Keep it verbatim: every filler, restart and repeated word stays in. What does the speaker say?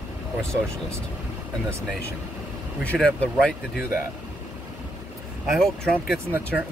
or socialist in this nation. We should have the right to do that. I hope Trump gets in the ter-